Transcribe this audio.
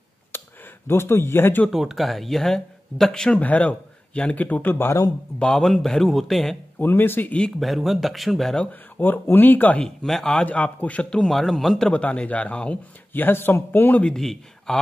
दोस्तों यह जो टोटका है यह दक्षिण भैरव यानी कि टोटल 52 भैरू होते हैं, उनमें से एक भैरू है दक्षिण भैरव, और उन्हीं का ही मैं आज आपको शत्रु मारण मंत्र बताने जा रहा हूं। यह संपूर्ण विधि।